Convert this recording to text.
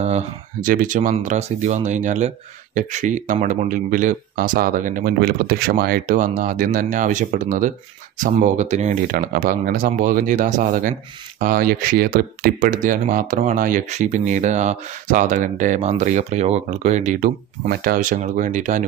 ജപിച്ച് മന്ത്രസിദ്ധി വന്നു കഴിഞ്ഞാൽ യക്ഷി നമ്മുടെ മുൻപിൽ, ആ സാധകന്റെ മുൻപിൽ പ്രത്യക്ഷമായിട്ട് വന്ന് ആദ്യം തന്നെ ആവശ്യപ്പെടുന്നത് സംഭോഗത്തിന് വേണ്ടിയിട്ടാണ്. അപ്പോൾ അങ്ങനെ സംഭോഗം ചെയ്ത ആ സാധകൻ ആ യക്ഷിയെ തൃപ്തിപ്പെടുത്തിയാൽ മാത്രമാണ് ആ യക്ഷി പിന്നീട് ആ സാധകന്റെ മാന്ത്രിക പ്രയോഗങ്ങൾക്ക് വേണ്ടിയിട്ടും മറ്റാവശ്യങ്ങൾക്ക് വേണ്ടിയിട്ടും.